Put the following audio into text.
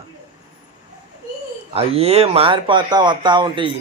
అయ్యే మారిపోతా వస్తా ఉంటాయి.